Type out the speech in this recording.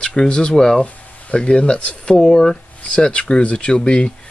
Screws as well. Again, that's 4 set screws that you'll be